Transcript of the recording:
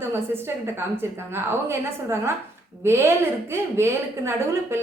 அவங்க சிஸ்டர் கிட்ட காமிச்சிருக்காங்க. அவங்க என்ன சொல்கிறாங்கன்னா, வேல் இருக்குது, வேலுக்கு நடுவில்.